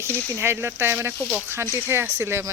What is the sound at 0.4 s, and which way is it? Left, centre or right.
Speech, right.